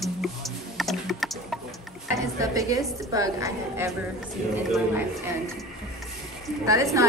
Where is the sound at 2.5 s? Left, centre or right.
Centre.